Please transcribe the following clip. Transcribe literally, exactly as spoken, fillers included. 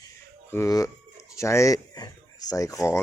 คือใช้ ใส่ของ